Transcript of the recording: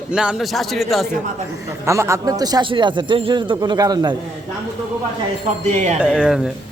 না, আপনার শাশুড়ি তো আছে, আপনার তো শাশুড়ি আছে, টেনশনের তো কোনো কারণ নাই। জামু তো বাসায় সব দিয়ে।